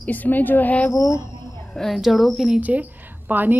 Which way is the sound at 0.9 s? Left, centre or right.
Left.